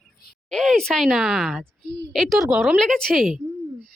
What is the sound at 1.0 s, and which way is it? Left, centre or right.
A woman's voice, centre.